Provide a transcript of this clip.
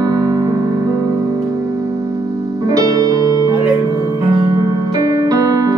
Alléluia.